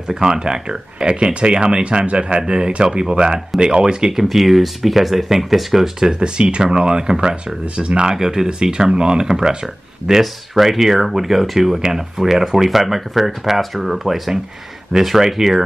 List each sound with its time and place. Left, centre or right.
0.1 s speech: centre
4.1 s speech: centre
5.9 s speech: centre
10.2 s speech: centre